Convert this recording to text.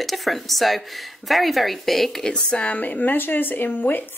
Different. So very, very big. It measures in width.